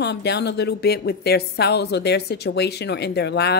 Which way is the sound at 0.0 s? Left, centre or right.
Left.